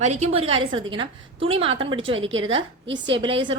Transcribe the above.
വലിക്കുമ്പോൾ ഒരു കാര്യം ശ്രദ്ധിക്കണം, തുണി മാത്രം പിടിച്ച് വലിക്കരുത്. ഈ സ്റ്റെബിലൈസറും.